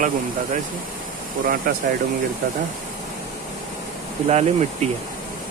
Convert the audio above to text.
घूमता था इसमें और आटा साइडों में गिरता था। फिलहाल ये मिट्टी है।